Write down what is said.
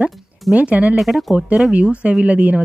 මේ channel එකට කොච්චර views ඇවිල්ලා තියෙනවද.